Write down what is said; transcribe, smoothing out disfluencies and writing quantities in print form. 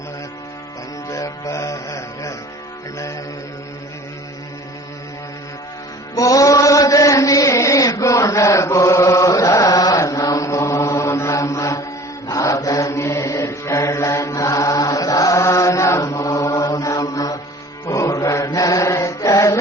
பஞ்சபாண. போதனே குணபோதா நமோ நம. நாதனே நாதா நமோ நம. பூரண.